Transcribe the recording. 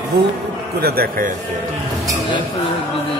বহুত করে দেখায় আর কি।